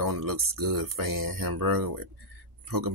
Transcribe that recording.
Don't it looks good, fan hamburger with.